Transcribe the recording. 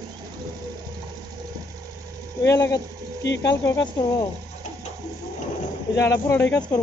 ওই এলাকা কি কালকেও কাজ করবো? ওই জায়গাটা পুরোটাই কাজ করবো।